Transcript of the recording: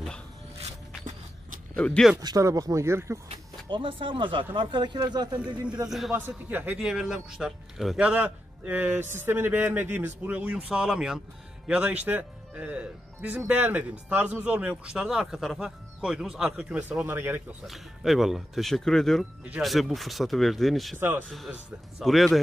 Evet, diğer kuşlara bakmaya gerek yok. Onlar sarma zaten. Arkadakiler zaten dediğim biraz önce bahsettik ya, hediye verilen kuşlar. Evet. Ya da sistemini beğenmediğimiz, buraya uyum sağlamayan ya da işte bizim beğenmediğimiz, tarzımız olmayan kuşları da arka tarafa koyduğumuz arka kümesler. Onlara gerek yok zaten. Eyvallah. Teşekkür ediyorum. Bize Rica ederim. bu fırsatı verdiğin için. Sağ olun. Siz de. Sağ olun. Buraya da